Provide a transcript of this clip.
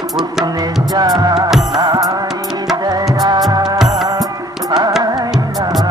उसने जाना।